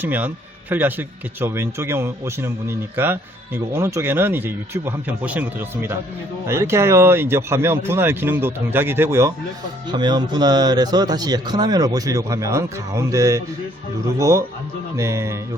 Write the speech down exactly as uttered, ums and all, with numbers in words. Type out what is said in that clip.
시면 편리하시겠죠. 왼쪽에 오시는 분이니까. 그리고 오른쪽에는 이제 유튜브 한 편 보시는 것도 좋습니다. 자, 이렇게 하여 이제 화면 분할 기능도 동작이 되고요. 화면 분할에서 다시 큰 화면을 보시려고 하면 가운데 누르고 네.